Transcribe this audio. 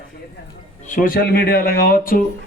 Social మీడియాలో కావచ్చు.